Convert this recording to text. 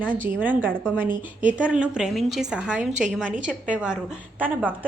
జీవనం గడపమని, ఇతరులను ప్రేమించి సహాయం చేయమని చెప్పేవారు. తన భక్తుల.